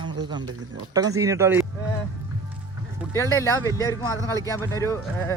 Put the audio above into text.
നമ്മൾ കണ്ടിരിക്കുന്നത്. ഒട്ടകം സീൻ ഇട്ടാളി. കുട്ടികളുടെ അല്ല, വലിയവർക്ക് മാത്രം കളിക്കാൻ പറ്റുന്ന ഒരു.